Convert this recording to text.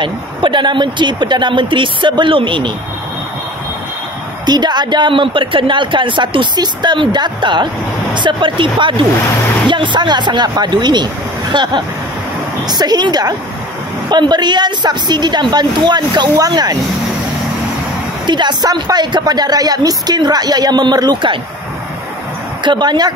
Perdana Menteri-Perdana Menteri sebelum ini tidak ada memperkenalkan satu sistem data seperti PADU yang sangat-sangat padu ini. Sehingga pemberian subsidi dan bantuan keuangan tidak sampai kepada rakyat miskin, rakyat yang memerlukan. Kebanyakan